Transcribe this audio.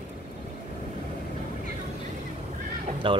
Đầu.